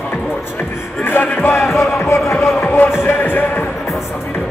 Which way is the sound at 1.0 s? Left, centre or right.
Left.